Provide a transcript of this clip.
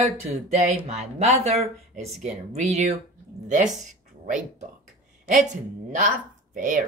Today, my mother is gonna read you this great book. It's not fair.